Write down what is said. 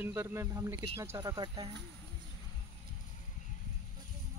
दिन भर में हमने कितना चारा काटा है।